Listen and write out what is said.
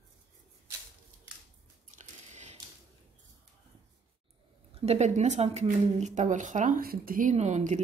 دابا البنات غنكمل الطاوه الأخرى في الدهين وندير.